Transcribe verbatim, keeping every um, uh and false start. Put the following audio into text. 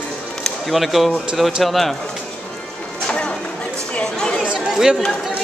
Do you want to go to the hotel now? We have.